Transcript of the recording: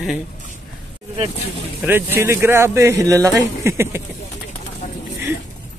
Red chili. Red chili, grabe. Lalaki.